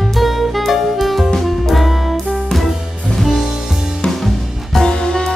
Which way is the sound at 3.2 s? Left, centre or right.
Centre.